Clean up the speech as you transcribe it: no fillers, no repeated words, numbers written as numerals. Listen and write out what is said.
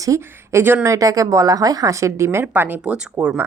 এই জন্য এটাকে বলা হয় হাঁসের ডিমের পানি পোচ কোরমা।